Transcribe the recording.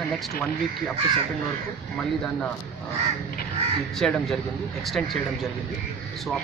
Next one వీక్కి up to second వరకు మళ్ళీ దాన్ని ఇది చేయడం జరిగింది, ఎక్స్టెండ్ చేయడం జరిగింది. సో.